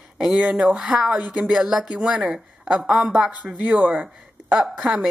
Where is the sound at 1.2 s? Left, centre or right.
Right.